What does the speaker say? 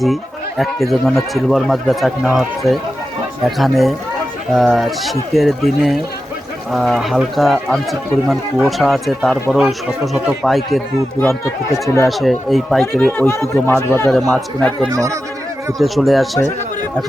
1 KG ওজনের silver মাছ বেচা কেনা হচ্ছে। এখানে শীতের দিনে হালকা আংশিক পরিমাণ কুয়াশা আছে, তারপরেও শত শত পাইকার দূর দূরান্ত থেকে চলে আসে এই পাইকারি ঐতিহ্য মাছ বাজারে মাছ কেনার জন্য ছুটে চলে আসে।